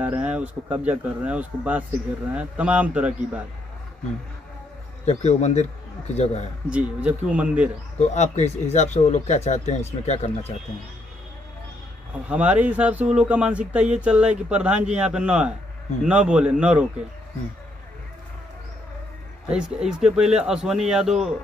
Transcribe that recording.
रहे हैं, उसको कब्जा कर रहे हैं, उसको बात से घेर रहे हैं, तमाम तरह की बात। जबकि वो मंदिर की जगह है। जी, जबकि वो मंदिर है। तो आपके हिसाब से वो लोग क्या चाहते हैं, इसमें क्या करना चाहते हैं? अब हमारे हिसाब से वो लोग का मानसिकता ये चल रहा है कि प्रधान जी यहाँ पे न आए, न बोले, न रोके। इसके पहले अश्वनी यादव।